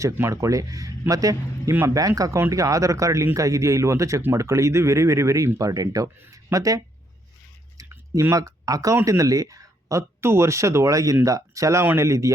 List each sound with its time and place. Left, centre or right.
0.0 s speech: right
5.5 s speech: right
7.8 s a sound: right
8.2 s speech: right